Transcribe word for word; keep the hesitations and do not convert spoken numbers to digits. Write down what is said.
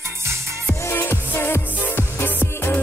Faces, you see.